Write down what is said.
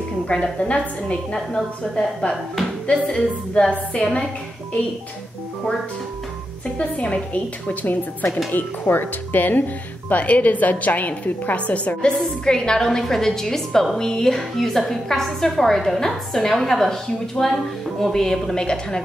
You can grind up the nuts and make nut milks with it, but this is the Sammic 8 quart. It's like the Sammic 8, which means it's like an 8 quart bin, but it is a giant food processor. This is great not only for the juice, but we use a food processor for our donuts. So now we have a huge one and we'll be able to make a ton of